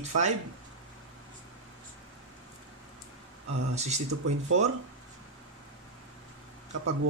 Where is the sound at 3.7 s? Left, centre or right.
Right.